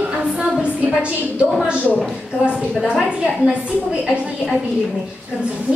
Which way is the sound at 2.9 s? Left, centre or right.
Centre.